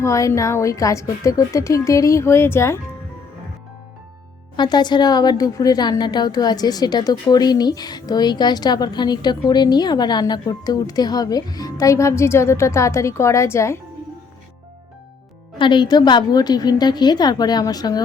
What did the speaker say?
হয় না, ওই কাজ করতে করতে ঠিক দেরি হয়ে যায়। আর তাছাড়াও আবার দুপুরে রান্নাটাও তো আছে, সেটা তো করিনি, তো এই কাজটা আবার খানিকটা করে নিয়ে আবার রান্না করতে উঠতে হবে। তাই ভাবছি যতটা তাড়াতাড়ি করা যায়। আর এই তো বাবুও টিফিনটা খেয়ে তারপরে আমার সঙ্গে।